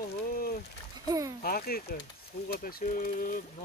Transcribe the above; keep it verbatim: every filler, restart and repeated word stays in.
Haqiqiy suvga tashlab.